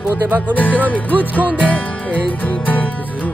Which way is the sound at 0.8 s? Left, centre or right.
Left.